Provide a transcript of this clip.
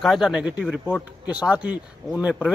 बाकायदा negative report के साथ ही उन्हें प्रवेश।